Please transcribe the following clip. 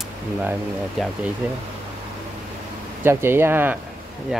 Mình lại mình chào chị thế. Chào chị à. Dạ.